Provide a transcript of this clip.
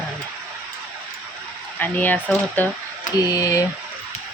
आणि असं होतं की.